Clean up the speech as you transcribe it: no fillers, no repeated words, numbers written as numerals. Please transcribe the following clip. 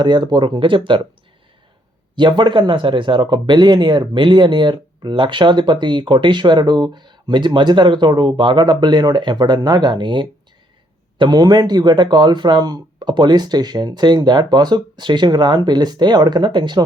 మర్యాదపూర్వకంగా చెప్తారు. ఎవరికన్నా సరే సార్, ఒక బిలియనియర్, మిలియనియర్, లక్షాధిపతి, కోటీశ్వరుడు, మధ్యతరగతోడు, బాగా డబ్బులు లేనోడు ఎవడన్నా కానీ, the moment you get a call from a police station saying that boss స్టేషన్కి రా అని పిలిస్తే ఎవరికన్నా టెన్షన్.